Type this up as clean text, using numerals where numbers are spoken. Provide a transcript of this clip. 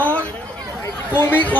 กูมีของ